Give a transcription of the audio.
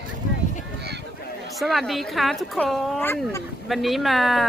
สวัสดีค่ะทุกคน วันนี้มา